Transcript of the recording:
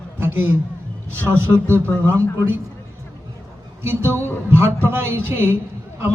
তাকে সশ্রদ্ধ প্রণাম করি। কিন্তু ভাটপাড়া এসে।